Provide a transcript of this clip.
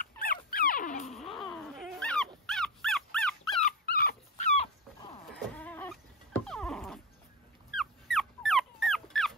(no speech)